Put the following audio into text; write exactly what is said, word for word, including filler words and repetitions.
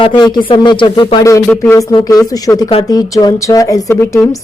સાથે એક ઇસમને ઝડપી પાડી એનડીપીએસનો કેસ શોધી કાઢતી ઝોન છ એલસીબી ટીમ.